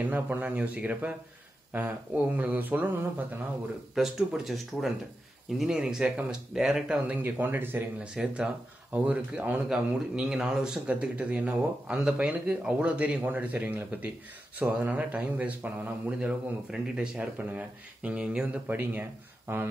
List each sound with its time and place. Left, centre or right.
0.0 s a man's voice: right
3.9 s speech: centre
7.1 s a man's voice: right
8.0 s a man's voice: centre
9.7 s a man's voice: centre
18.7 s speech: right